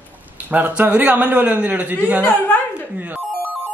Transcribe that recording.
അടച്ച ഒരു കമന്റ് പോലും വന്നില്ല ചീറ്റിംഗ്. ഒരുപാടുണ്ട്.